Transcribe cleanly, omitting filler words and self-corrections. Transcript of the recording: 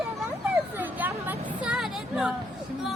Ben de ısıracağım. Bak sadece. Ya şimdi.